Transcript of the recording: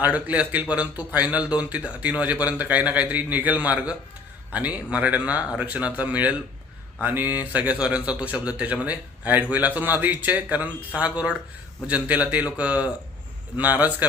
अडकले असतील, परंतु फायनल 2 ते 3 वाजेपर्यंत काही ना काहीतरी निघेल मार्ग आणि मराठ्यांना आरक्षणाचा मिळेल आणि सगळ्या सोयऱ्यांचा तो शब्द त्याच्यामध्ये ॲड होईल, असं माझी इच्छा आहे. कारण 6 करोड जनतेला ते लोक नाराज.